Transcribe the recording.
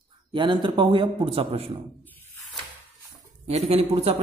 यानंतर पाहूया पुढचा प्रश्न. या ठिकाणी पुढचा